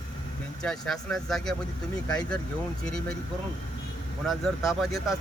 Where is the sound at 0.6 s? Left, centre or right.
Centre.